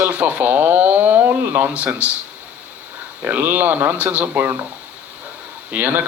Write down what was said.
Of all nonsense. எல்லா நான்சென்ஸும் போயிடணும். எனக்கு.